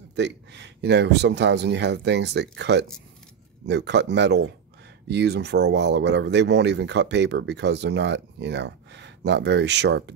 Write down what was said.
They, you know, sometimes when you have things that cut, you know, cut metal, you use them for a while or whatever, they won't even cut paper because they're not, you know, not very sharp.